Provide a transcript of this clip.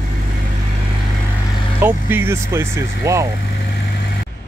How big this place is, wow.